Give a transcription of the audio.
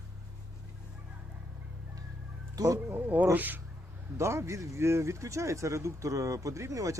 Тут Орош. Да, відключається редуктор подрібнювача.